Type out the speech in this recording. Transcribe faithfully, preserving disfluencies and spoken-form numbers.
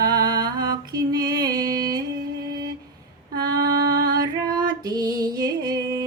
คิเน อาราติเย